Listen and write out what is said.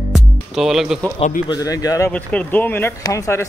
तो अलग देखो अभी बज रहे हैं 11:02। हम सारे।